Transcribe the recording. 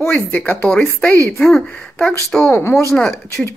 Поезде, который стоит. Так что можно чуть